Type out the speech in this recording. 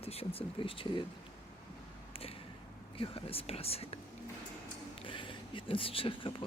2021. Johannes Prasek. Jeden z trzech kapłanów.